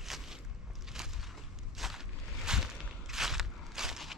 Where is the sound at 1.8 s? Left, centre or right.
Centre.